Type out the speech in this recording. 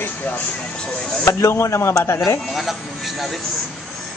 Grabe mga pasaway na. Badlongon ang mga bata dire? Mga anak ng missionary.